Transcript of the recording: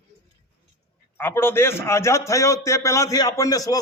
આપણો દેશ આઝાદ થયો તે પહેલાંથી આપણને સ્વ.